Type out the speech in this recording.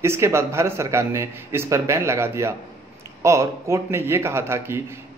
इसके बाद भारत सरकार ने इस पर बैन लगा दिया और कोर्ट ने ये कहा था कि